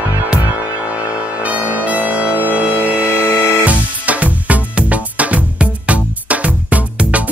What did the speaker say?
(no speech)